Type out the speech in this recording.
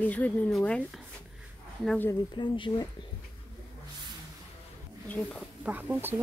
Les jouets de Noël. Là, vous avez plein de jouets. Par contre,